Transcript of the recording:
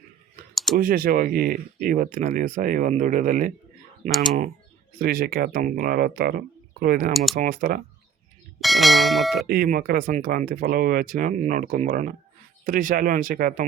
ವಿಶೇಷವಾಗಿ ಇವತ್ತಿನ ದಿವಸ ಈ ಒಂದು ವಿಡಿಯೋದಲ್ಲಿ ನಾನು ಶ್ರೀ ಶಕೆ 1946 ಕ್ರೋಧಿನಾಮ ಸಂವತ್ಸರ ಮತ್ತು ಈ ಮಕರ ಸಂಕ್ರಾಂತಿ ಫಲ ವಿವೇಚನೆಯನ್ನು ನೋಡ್ಕೊಂಡು ಬರೋಣ. ಶ್ರೀ ಶಾಲಿವಾಹನ ಶಕೆ.